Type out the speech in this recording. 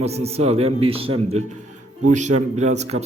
Sağlayan bir işlemdir. Bu işlem biraz